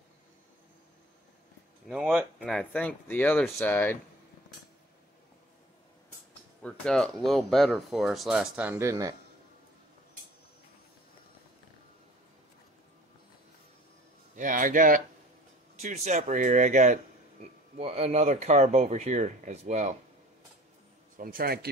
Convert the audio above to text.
You know what? And I think the other side worked out a little better for us last time, didn't it? Yeah, I got two separate here. I got another carb over here as well. So I'm trying to keep